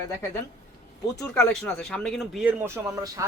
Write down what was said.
দেখাই দেন, প্রচুর কালেকশন আছে। সামনে কিন্তু বিয়ের মৌসুম, আমরা।